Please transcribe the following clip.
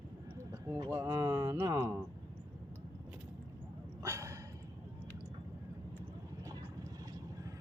Nakuha na.